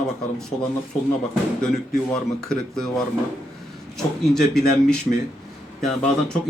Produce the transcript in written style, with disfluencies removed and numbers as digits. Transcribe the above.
Bakalım, soluna bakalım. Dönüklüğü var mı, kırıklığı var mı? Çok ince bilenmiş mi? Yani bazen çok